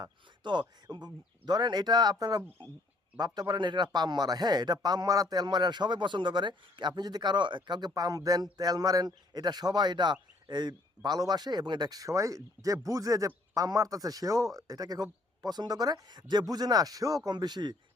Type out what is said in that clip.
তো ধরেন এটা আপনারা ভাবতে পারেন এটা পাম্প মারা। হ্যাঁ, এটা পাম্প মারা, তেল মারা সবাই পছন্দ করে। আপনি যদি কাউকে পাম্প দেন, তেল মারেন, এটা সবাই এটা এই ভালোবাসে এবং এটা সবাই যে বুঝে যে পাম্প মারতেছে সেও এটাকে খুব পছন্দ করে, যে বুঝে না সেও কম বেশি।